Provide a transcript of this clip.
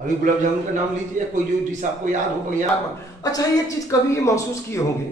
अभी गुलाब जामुन का नाम लीजिए, कोई जो डिश आपको याद हो बढ़िया। अच्छा, ये चीज कभी ये महसूस किए होंगे।